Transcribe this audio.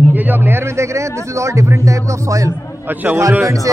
ये जो आप लेयर में देख रहे हैं, this is all different types of soil. अच्छा, वो जो